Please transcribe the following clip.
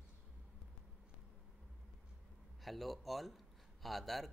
Hello all, Aadhaar.